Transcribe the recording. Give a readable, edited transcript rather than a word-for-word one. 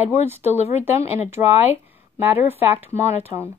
Edwards delivered them in a dry, matter-of-fact monotone.